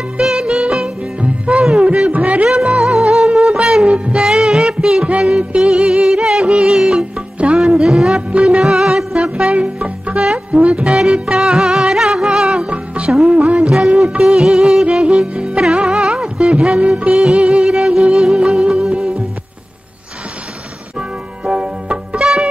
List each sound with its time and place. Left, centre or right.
0.2 s music: centre; by 2.5 s right
2.5 s music: centre
4.2 s music: centre
5.0 s music: right
7.3 s music: right
8.3 s music: right
8.5 s music: centre
10.1 s music: centre
10.5 s music: right
12.5 s music: right
21.5 s music: right